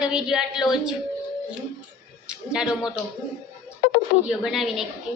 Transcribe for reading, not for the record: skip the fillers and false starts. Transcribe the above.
Video આટલો જ જાડો મોટો વિડીયો બનાવી નાખ્યો.